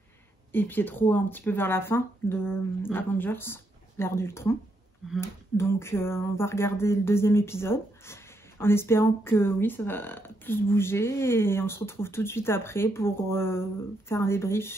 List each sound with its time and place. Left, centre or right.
0.5 s speech: centre